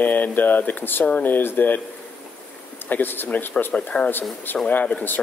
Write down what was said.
And the concern is that, I guess it's been expressed by parents, and certainly I have a concern.